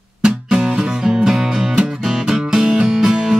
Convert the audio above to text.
(no speech)